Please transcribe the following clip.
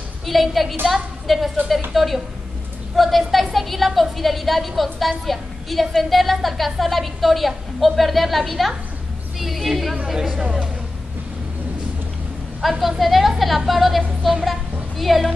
Y la integridad de nuestro territorio. ¿Protestáis seguirla con fidelidad y constancia y defenderla hasta alcanzar la victoria o perder la vida? Sí. Al concederos el amparo de su sombra y el